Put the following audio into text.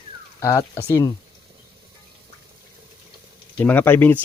At asin. Yung mga 5 minutes.